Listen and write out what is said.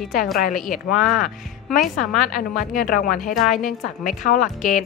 ชี้แจงรายละเอียดว่า ไม่สามารถอนุมัติเงินรางวัลให้ได้เนื่องจากไม่เข้าหลักเกณฑ์